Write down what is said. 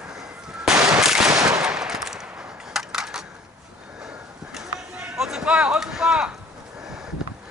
Hold the fire, hold the fire.